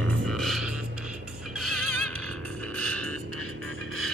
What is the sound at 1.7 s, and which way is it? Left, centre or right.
Music, right.